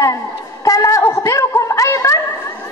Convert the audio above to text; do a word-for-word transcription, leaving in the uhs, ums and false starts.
كما أخبركم أيضا.